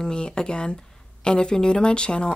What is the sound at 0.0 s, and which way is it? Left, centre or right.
Speech, left.